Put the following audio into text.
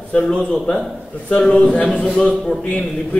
Cellulose होता है, cellulose, hemicellulose, protein, lipid.